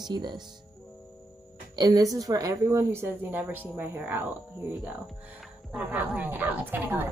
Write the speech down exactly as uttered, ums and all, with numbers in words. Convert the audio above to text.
See this. And this is for everyone who says they never see my hair out. Here you go. But I'm not letting it out. It's gonna go.